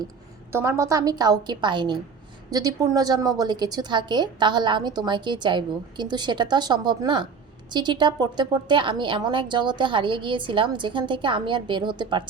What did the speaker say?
তোমার মতো আমি কাউকে পাইনি। যদি পুনর্জন্ম বলে কিছু থাকে তাহলে আমি তোমাকেই চাইব, কিন্তু সেটা তো আর সম্ভব না। চিঠিটা পড়তে পড়তে আমি এমন এক জগতে হারিয়ে গিয়েছিলাম যেখান থেকে আমি আর বের হতে পারছিলাম।